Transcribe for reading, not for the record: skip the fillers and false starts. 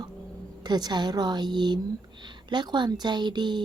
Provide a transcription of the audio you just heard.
เธอใช้รอยยิ้มและความใจดี